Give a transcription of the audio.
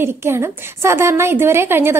ഇരിക്കുകയാണ്. സാധാരണ ഇതുവരെ കഴിഞ്ഞ